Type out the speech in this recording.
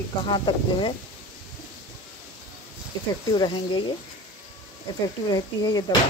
कहाँ तक जो है इफ़ेक्टिव रहेंगे, ये इफ़ेक्टिव रहती है ये दवा।